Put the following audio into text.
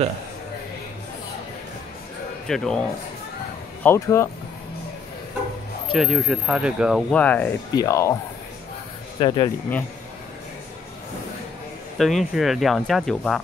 这种豪车，这就是它这个外表，在这里面，等于是两家酒吧。